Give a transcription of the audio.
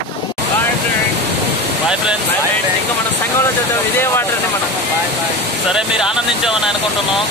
Bye friends. ఇంకా మనం సంఘంలో చూద్దాం ఇదే వాటర్ మనం. సరే, మీరు ఆనందించామని అనుకుంటున్నాం.